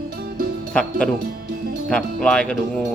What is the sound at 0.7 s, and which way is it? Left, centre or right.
Speech, centre.